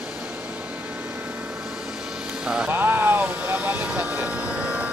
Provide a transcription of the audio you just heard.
Wow, μπράβο Αλέξανδρε.